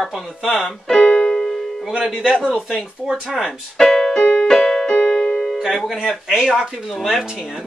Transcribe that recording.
On the thumb. And we're going to do that little thing 4 times. Okay, we're going to have A octave in the left hand.